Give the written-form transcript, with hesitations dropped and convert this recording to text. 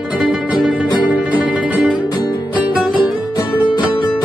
(no speech)